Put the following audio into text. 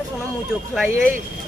Sono muitu khlaiwi.